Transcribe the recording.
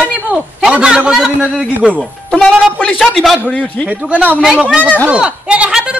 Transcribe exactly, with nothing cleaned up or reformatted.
নিব। আৰু বেলেগৰ যদি নিদিয়ে কি কৰিব? তোমালোকে পুলিচত দিবা ধৰি উঠি। সেইটো কাৰণে আপোনালোকক ফোন কৰিছো। এহাতে।